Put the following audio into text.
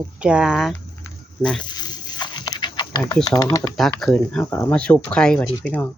จ้า นะ อันที่สองเฮาก็ตักขึ้น เฮาก็เอามาชุบไข่บัดนี้พี่น้อง